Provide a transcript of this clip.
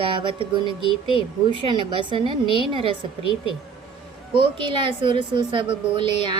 ગાવત ગુણ ગીતે, ભૂષણ બસન નેન રસ પ્રીતે. કોકિલા સુરસુ સબ બોલે.